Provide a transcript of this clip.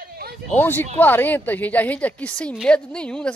11h40, gente. A gente aqui sem medo nenhum nessa.